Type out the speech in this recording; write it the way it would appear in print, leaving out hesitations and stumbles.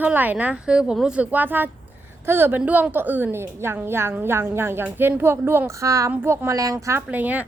ท่าไหร่นะ คือผมรู้สึกว่าถ้าเกิดเป็นด้วงตัวอื่นเนี่ยอย่างเช่นพวกด้วงคาม พวกแมลงทับอะไรเงี้ย